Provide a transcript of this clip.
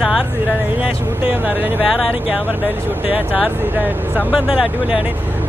Charge തീരാൻ ഇനി ഞാൻ ഷൂട്ട് ചെയ്യാമെന്ന് അറിയില്ല. ഇനി വേറെ ആരും ക്യാമറ ഉണ്ടായാലും ഷൂട്ട് ചെയ്യാം. ചാർജ് തീരാനായിരുന്നു. സംഭവം എന്തായാലും അടിപൊളിയാണ്.